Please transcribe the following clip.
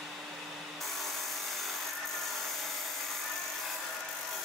(no speech)